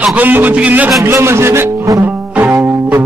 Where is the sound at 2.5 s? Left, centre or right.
Right.